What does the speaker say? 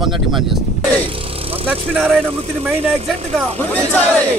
Demand చేస్తున్నాం. Lakshminarayana మృతిని main accident గా.